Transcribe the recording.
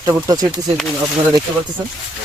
ভুট্টা ছিঁড়তেছে, আপনারা দেখতে পাচ্ছেন।